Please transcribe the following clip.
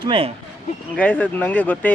Guys, ಅದು ನನಗೆ ಗೊತ್ತೇ.